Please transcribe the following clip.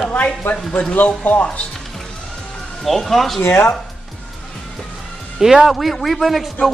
Light, but low cost. Low cost? Yeah. Yeah, we've been.